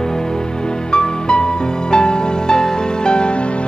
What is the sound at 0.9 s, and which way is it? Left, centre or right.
Music, left.